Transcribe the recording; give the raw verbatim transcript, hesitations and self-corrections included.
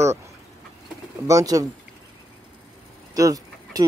A bunch of, there's two.